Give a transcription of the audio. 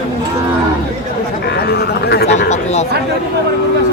পাতলা আছে।